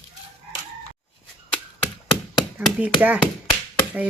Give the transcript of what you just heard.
ตำพริกจ้า ใส่